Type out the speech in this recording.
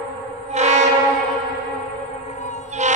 (no speech)